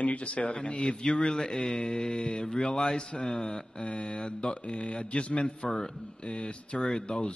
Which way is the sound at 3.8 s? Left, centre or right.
Left.